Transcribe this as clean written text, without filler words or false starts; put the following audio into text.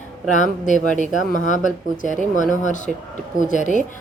Ram Devadiga, Mahabal Poojary, Manohar Shetty Poojary.